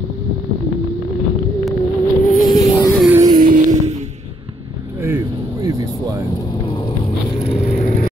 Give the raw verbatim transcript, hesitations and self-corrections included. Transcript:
Jeez Louise, he's flying.